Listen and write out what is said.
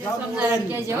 સ્વામિનારાયણ કહેજો.